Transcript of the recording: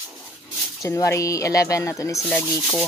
January 11 nato ni sila gikuha.